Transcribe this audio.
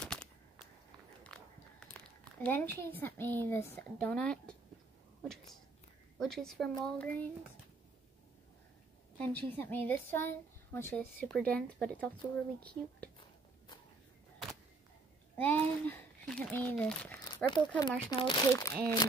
Then she sent me this donut, which is from Walgreens. Then she sent me this one, which is super dense, but it's also really cute. Then she sent me this replica marshmallow cake in